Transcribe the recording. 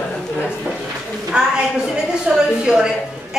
Ah, ecco, si vede solo il fiore.